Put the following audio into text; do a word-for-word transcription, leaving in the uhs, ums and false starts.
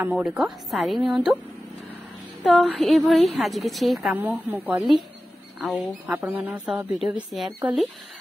କାମ ଗୁଡ଼ିକ ସାରି ନିଅନ୍ତୁ। ତ ଏଇଭଳି ଆଜି କିଛି କାମ ମୁଁ କଲି ଆଉ ଆପଣମାନଙ୍କ ସହ ଭିଡ଼ିଓ ବି ସେୟାର କଲି।